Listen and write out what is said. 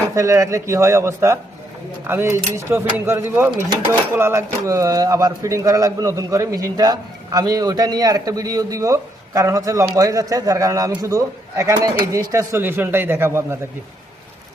ফেলে রাখলে কি হয় অবস্থা। আমি এই জিনিসটাও ফিটিং করে দিব, মেশিনটাও খোলা লাগবে, আবার ফিটিং করা লাগবে নতুন করে মেশিনটা। আমি ওইটা নিয়ে আরেকটা ভিডিও দিব, কারণ হচ্ছে লম্বা হয়ে যাচ্ছে, যার কারণে আমি শুধু এখানে এই জিনিসটার সলিউশনটাই দেখাবো আপনাদেরকে।